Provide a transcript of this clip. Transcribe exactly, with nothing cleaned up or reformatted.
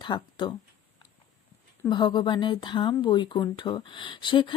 থাকত। ভগবানের ধাম বৈকুণ্ঠ, সেখানে।